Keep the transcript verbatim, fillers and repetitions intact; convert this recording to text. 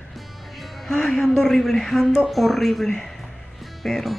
Ay, ando horrible, ando horrible. Pero